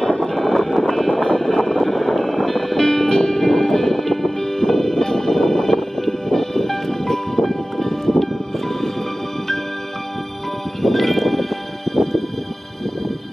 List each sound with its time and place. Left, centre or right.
0.2 s vehicle: centre
1.7 s music: centre
2.8 s music: centre
10.8 s music: centre